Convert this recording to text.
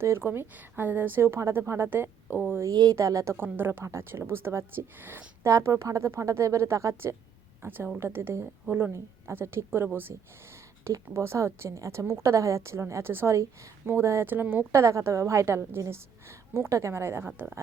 তো এরকমই। আর সেও ফাটাতে ফাটাতে ও এই তাহলে এতক্ষণ ধরে ফাটাচ্ছিলো, বুঝতে পারছি। তারপর ফাটাতে ফাটাতে এবারে তাকাচ্ছে, আচ্ছা উল্টাতে দেখে হলো নি, আচ্ছা ঠিক করে বসি, ঠিক বসা হচ্ছে না, আচ্ছা মুখটা দেখা যাচ্ছিলো না, আচ্ছা সরি মুখ দেখা যাচ্ছিলো না, মুখটা দেখাতে হবে, ভাইটাল জিনিস, মুখটা ক্যামেরায় দেখাতে হবে।